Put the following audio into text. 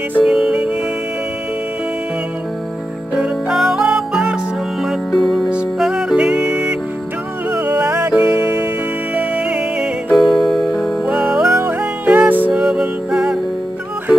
Sini tertawa bersamaku seperti dulu lagi, walau hanya sebentar. Tuhan.